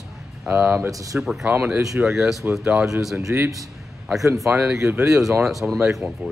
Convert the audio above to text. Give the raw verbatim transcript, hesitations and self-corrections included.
Um, it's a super common issue, I guess, with Dodges and Jeeps. I couldn't find any good videos on it, so I'm gonna make one for you.